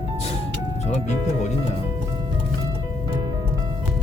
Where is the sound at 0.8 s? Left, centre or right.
Left.